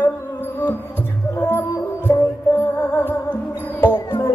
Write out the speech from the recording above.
ำช้ำใจกลางอกมัน